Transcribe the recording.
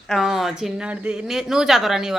చిన్నోడిది. నువ్వు చదవరా నీ.